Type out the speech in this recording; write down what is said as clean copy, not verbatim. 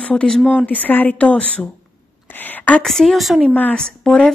Φωτισμόν της χάριτός σου. Αξίωσον ημάς.